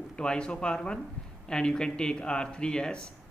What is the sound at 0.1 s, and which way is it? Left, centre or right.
A man's voice, centre.